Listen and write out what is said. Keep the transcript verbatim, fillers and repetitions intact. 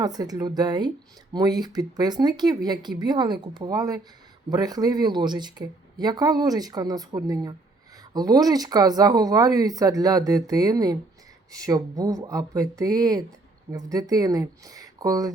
Людей, моїх підписників, які бігали, купували брехливі ложечки. Яка ложечка на схуднення? Ложечка заговарюється для дитини, щоб був апетит в дитини. Коли